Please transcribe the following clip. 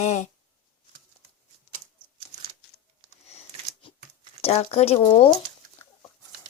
자, 그리고.